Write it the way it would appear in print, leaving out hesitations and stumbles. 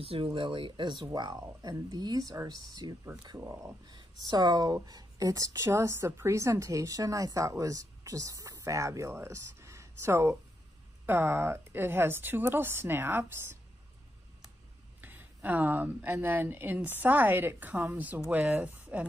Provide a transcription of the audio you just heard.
Zulily as well. And these are super cool. So it's just the presentation I thought was just fabulous. So it has two little snaps. And then inside it comes with, and